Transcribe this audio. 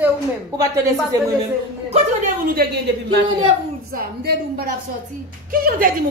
Ou menm. Ou pa t tande si se mwen menm. Kot randevou nou te gen depi maten? Ki randevou sa? M te di w m pa t ap sòti. Kijan w te di m?